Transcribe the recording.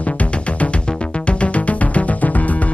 (no speech)